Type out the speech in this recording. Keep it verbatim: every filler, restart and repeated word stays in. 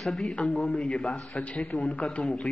सभी अंगों में यह बात सच है कि उनका तुम उपयोग।